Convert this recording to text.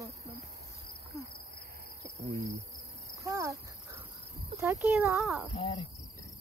Ui. Huh. Take it off.